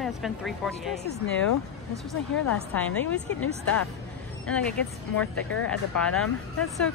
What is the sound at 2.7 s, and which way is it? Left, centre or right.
Speech, centre.